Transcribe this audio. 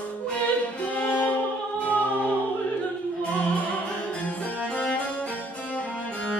With golden walls.